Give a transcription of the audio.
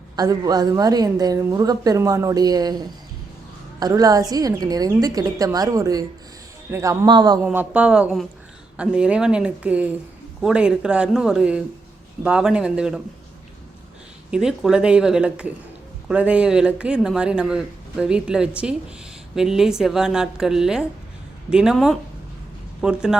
அது மாதிரி இந்த முருகப்பெருமானுடைய அருளாசி எனக்கு நிறைந்து கிடைத்த மாதிரி ஒரு எனக்கு அம்மாவாகவும் அப்பாவாகவும் அந்த இறைவன் எனக்கு கூட இருக்கிறாருன்னு ஒரு பாவனை வந்துவிடும். இது குலதெய்வ விளக்கு. குலதெய்வ விளக்கு இந்த மாதிரி நம்ம வீட்டில் வச்சு வெள்ளி செவ்வாய் நாட்களில் தினமும் பொருத்தினா.